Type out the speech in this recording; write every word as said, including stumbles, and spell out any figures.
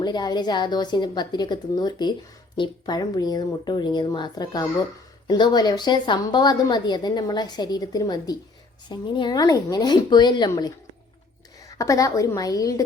നമ്മൾ രാവിലെ ചാ ദോശയും പത്തിരിയൊക്കെ തിന്നവർക്ക് ഈ പഴം പുഴുങ്ങിയത് മുട്ട പുഴുങ്ങിയത് മാത്രമൊക്കെ ആകുമ്പോൾ എന്തോ പോലെ. പക്ഷേ സംഭവം അത് മതി, അതന്നെ നമ്മളെ ശരീരത്തിന് മതി. പക്ഷെ അങ്ങനെയാണ്, അങ്ങനെ ആയിപ്പോയല്ലോ നമ്മൾ. അപ്പോൾ അതാ ഒരു മൈൽഡ്.